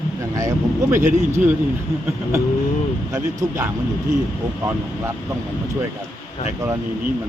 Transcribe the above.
ยังไงครับผมก็ไม่เคยได้ยินชื่อทีนะ แต่ที่ทุกอย่างมันอยู่ที่องค์กรของรัฐต้องมาช่วยกันแต่กรณีนี้มัน